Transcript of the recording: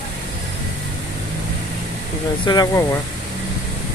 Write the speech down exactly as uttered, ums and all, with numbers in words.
Esa es la guagua.